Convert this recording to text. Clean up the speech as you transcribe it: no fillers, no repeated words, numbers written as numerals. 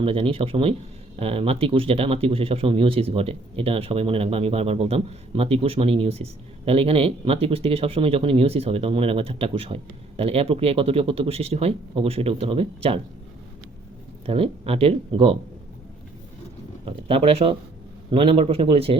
আমরা জানি সবসময় মাতৃকোষ যেটা, মাতৃকোষে সবসময় মিওসিস ঘটে, এটা সবাই মনে রাখবা, আমি বারবার বলতাম মাতৃকোষ মানেই মিওসিস। তাহলে এখানে মাতৃকোষ থেকে সবসময় যখনই মিওসিস হবে তখন মনে রাখবা 4টা কোষ হয়। তাহলে এ প্রক্রিয়ায় কতটি অপত্য কোষ সৃষ্টি হয়? অবশ্যই এটা উত্তর হবে 4। তাহলে 8-এর গ। ওকে, তারপরে আসো 9 নম্বর প্রশ্নে বলেছে।